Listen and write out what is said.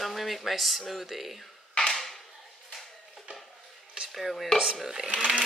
I'm going to make my smoothie. Spirulina smoothie.